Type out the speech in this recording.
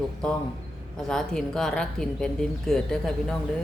ถูกต้อง ภาษาถิ่นก็รักถิ่นแผ่นดินเกิดเด้อค่ะพี่น้องเด้อ